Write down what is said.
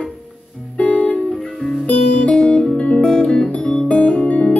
(no speech)